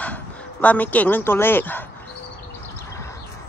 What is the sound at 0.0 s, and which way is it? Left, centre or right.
Speech, centre.